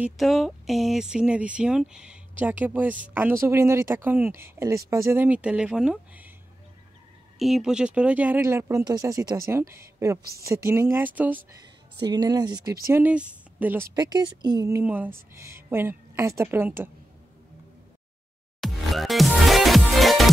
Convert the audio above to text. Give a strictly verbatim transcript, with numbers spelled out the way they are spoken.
Eh, sin edición, ya que pues ando sufriendo ahorita con el espacio de mi teléfono. Y pues yo espero ya arreglar pronto esa situación, pero pues se tienen gastos, se vienen las inscripciones de los peques y ni modos. Bueno, hasta pronto.